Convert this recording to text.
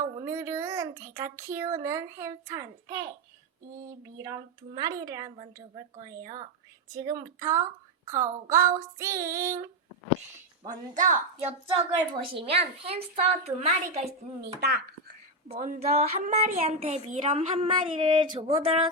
오늘은 제가 키우는 햄스터한테 이 mealworm 두 마리를 한번 줘볼 거예요. 지금부터 고고싱! 먼저 이쪽을 보시면 햄스터 두 마리가 있습니다. 먼저 한 마리한테 mealworm 한 마리를 줘보도록.